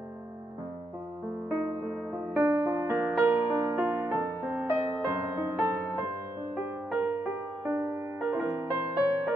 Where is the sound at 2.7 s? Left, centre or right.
Right.